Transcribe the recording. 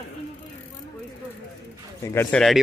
घर से रेडी।